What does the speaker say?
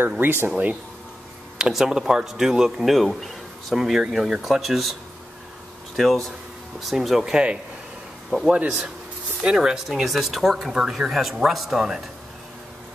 Recently, and some of the parts do look new. Some of your, you know, your clutches still seems okay. But what is interesting is this torque converter here has rust on it.